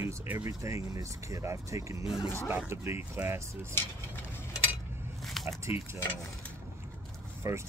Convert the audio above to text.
Use everything in this kit. I've taken numerous Stop the Bleed classes. I teach first